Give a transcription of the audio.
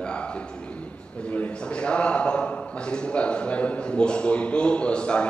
Akhir Juli ini. Sampai sekarang apa masih dibuka? Posko itu secara